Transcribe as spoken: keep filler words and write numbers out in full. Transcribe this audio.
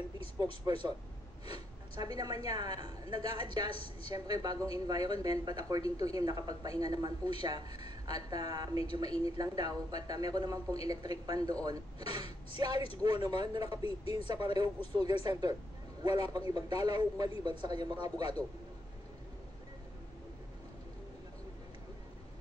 P spokesperson. Sabi naman niya, nag-a-adjust, siyempre bagong environment, but according to him, nakapagpahinga naman po siya at uh, medyo mainit lang daw, but uh, meron naman pong electric pan doon. Si Alice Guo naman na nakapit din sa parehong custodial center. Wala pang ibang dalaw maliban sa kanyang mga abogado.